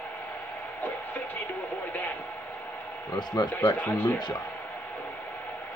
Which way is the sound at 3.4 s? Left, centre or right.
Left.